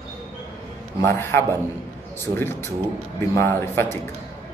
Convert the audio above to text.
Marhaban, surirtu bimaarifatik.